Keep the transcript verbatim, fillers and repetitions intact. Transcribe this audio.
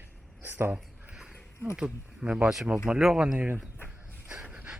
Став. Ну, тут ми бачимо, обмальований він.